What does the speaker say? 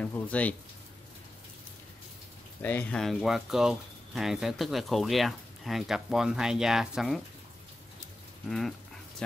Fuji. Đây hàng Waco, hàng sản xuất là Korea, hàng carbon hai da sắn.